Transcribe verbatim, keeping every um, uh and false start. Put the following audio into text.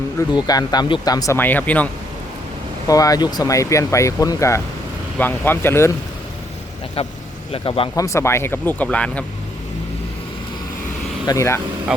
ฤดูกาลตามยุคตามสมัยครับพี่น้อง เพราะว่ายุคสมัยเปลี่ยนไปคนก็ หวังความเจริญ นะครับ แล้วก็หวังความสบายให้กับลูกกับหลานครับ ก็นี่ละเอา